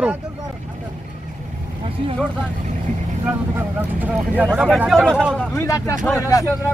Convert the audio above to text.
2 lakh.